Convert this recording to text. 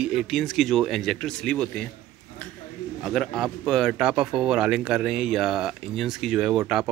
18 की जो injector sleeve होते हैं, अगर आप top of overhauling कर रहे हैं या इंजन्स की जो है वो टॉप।